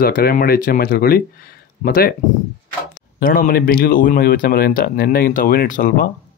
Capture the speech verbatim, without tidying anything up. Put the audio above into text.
ಕರೆ ಮಾಡಿ ಹೆಚ್ಚಿನ ಮಾಹಿತಿ ತಿಳ್ಕೊಳ್ಳಿ. ಮತ್ತು ನೋಡೋಣ ಬನ್ನಿ ಬೆಂಗಳೂರು ಹೂವಿನ ಮಾರ್ಕೆಟ್ ಇವತ್ತಿನ ಬೆಲೆ ಅಂತ. ನಿನ್ನೆಗಿಂತ ಹೂವಿನ ರೇಟ್ ಸ್ವಲ್ಪ.